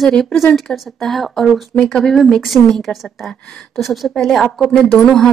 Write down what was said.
Represent कर सकता है और उसमें कभी भी मिक्सिंग नहीं कर सकता है। तो सबसे पहले आपको अपने दोनों हाथ।